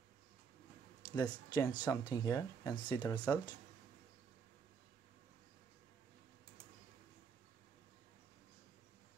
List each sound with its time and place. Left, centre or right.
1.1 s speech: centre